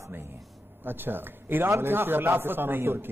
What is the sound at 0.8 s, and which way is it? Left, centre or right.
A man's voice, right.